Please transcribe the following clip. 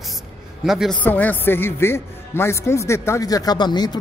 Na versão SRV, mas com os detalhes de acabamento.